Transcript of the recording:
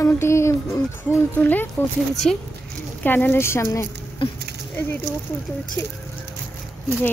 মোটামুটি ফুল তুলে পৌঁছে গেছি ক্যানেলের সামনে। এই যেটুকু ফুল তুলছি। যে।